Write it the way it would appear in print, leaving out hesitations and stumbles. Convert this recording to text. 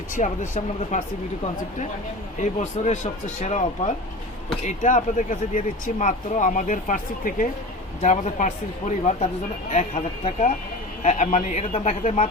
দিচ্ছি আমাদের সামনে আমাদের ফার্সি বিউটি কনসেপ্টে এই বছরের সবচেয়ে সেরা অফার। তো এটা আপনাদের কাছে দিয়ে দিচ্ছি মাত্র আমাদের ফার্সি থেকে, যারা আমাদের ফার্সির পরিবার তাদের জন্য 1000 টাকা, মানে এটার দাম রাখা যায় মাত্র।